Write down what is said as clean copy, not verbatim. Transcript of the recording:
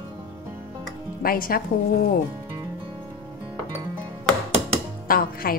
ใบชะพู ตอกไข่